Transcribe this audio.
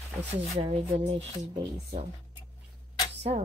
This is very delicious basil. So.